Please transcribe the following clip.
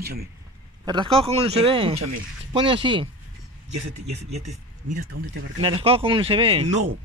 Escúchame. He rascado con el USB. Escúchame. Se pone así. Mira hasta dónde te abarca. Me rascado con el USB. No.